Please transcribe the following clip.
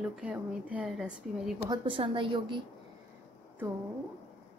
Look है। उम्मीद है रेसिपी मेरी बहुत पसंद आई होगी। तो।